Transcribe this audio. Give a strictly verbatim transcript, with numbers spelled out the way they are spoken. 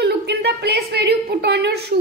Look in the place where you put on your shoe.